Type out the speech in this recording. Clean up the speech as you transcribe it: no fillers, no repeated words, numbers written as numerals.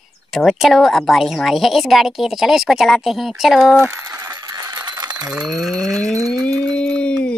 तो चलो अब बारी हमारी है इस गाड़ी की, तो चलो इसको चलाते हैं। चलो।